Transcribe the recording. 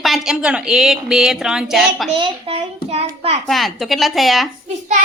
પાંચ એમ ગણો. એક, બે, ત્રણ, ચાર, પાંચ. 1, 2, 3, 4, 5. પાંચ. તો કેટલા થયા? 45.